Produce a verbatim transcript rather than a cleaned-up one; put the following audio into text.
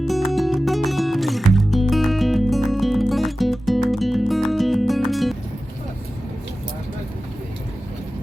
(no speech)